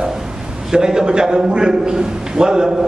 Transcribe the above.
Da ngay dem ba càgg mu réer wala.